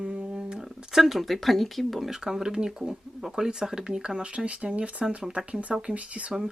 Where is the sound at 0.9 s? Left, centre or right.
Centre.